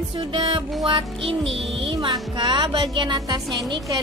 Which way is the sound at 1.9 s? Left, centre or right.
Right.